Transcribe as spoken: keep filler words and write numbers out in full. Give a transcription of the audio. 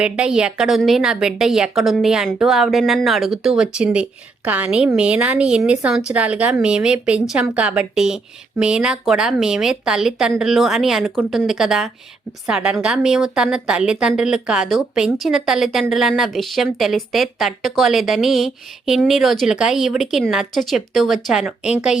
బిడ్డ ఎక్కడుంది, నా బిడ్డ ఎక్కడుంది అంటూ ఆవిడ నన్ను అడుగుతూ వచ్చింది. కానీ మీనాని ఎన్ని సంవత్సరాలుగా మేమే పెంచాం కాబట్టి మీనా కూడా మేమే తల్లిదండ్రులు అని అనుకుంటుంది కదా. సడన్గా మేము తన తల్లిదండ్రులు కాదు, పెంచిన తల్లిదండ్రులు అన్న విషయం తెలిస్తే తట్టుకోలేదని ఇన్ని రోజులుగా ఈవిడికి నచ్చ చెప్తూ వచ్చాను. ఇంకా.